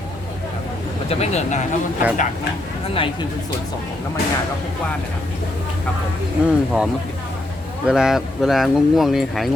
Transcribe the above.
ครับมันจะไม่เหนอะหนะครับมันทำจากน้ำข้างในคือเป็นส่วนผสมของน้ำมันงากับพวกว่านนะครับ ครับผม อืมหอม เวลาง่วงๆนี่หาย